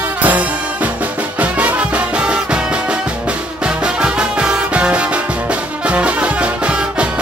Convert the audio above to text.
(no speech)